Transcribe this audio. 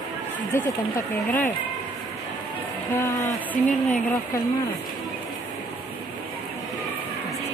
Дети там так и играют. Да, всемирная игра в кальмара.